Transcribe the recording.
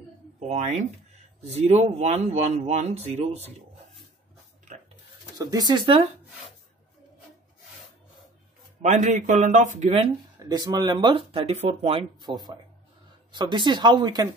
0.011100. Right. So this is the binary equivalent of given decimal number 34.45. So this is how we can